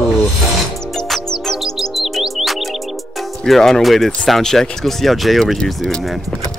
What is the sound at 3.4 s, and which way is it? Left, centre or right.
Speech, centre.